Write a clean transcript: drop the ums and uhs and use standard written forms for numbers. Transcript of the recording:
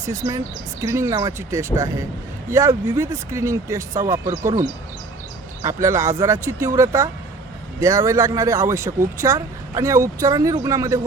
Assessment screening नावाची taste आहे. या विविध स्क्रीनिंग टेस्टचा वापर करून आपल्याला आजाराची तीव्रता, द्यावे लागणारे आवश्यक उपचार आणि या उपचारांनी रुग्णामध्ये.